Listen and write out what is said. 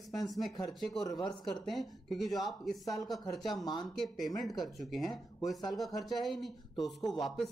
Expense में खर्चे को रिवर्स करते हैं, क्योंकि जो आप इस साल का खर्चा मान के पेमेंट कर चुके हैं वो इस साल का खर्चा है ही नहीं, तो उसको वापस।